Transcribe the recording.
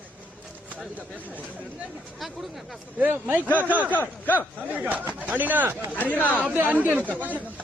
Mic. அண்ணினா. அப்படியே அங்கே.